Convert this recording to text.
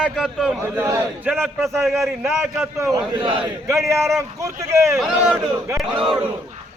నాయకత్వం, జనక్ ప్రసాద్ గారి నాయకత్వం, గడియారం గుర్తుకే.